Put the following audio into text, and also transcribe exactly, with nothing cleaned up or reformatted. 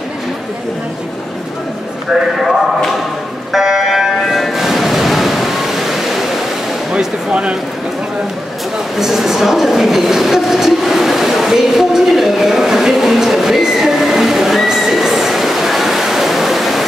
Mooi Stefano. This is the start of event fifty, men fourteen and over, hundred meter breaststroke, heat one of six.